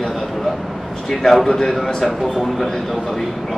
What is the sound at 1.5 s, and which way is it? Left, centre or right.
Speech, centre.